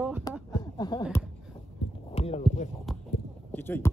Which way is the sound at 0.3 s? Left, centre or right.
Centre.